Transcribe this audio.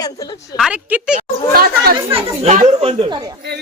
अरे किती?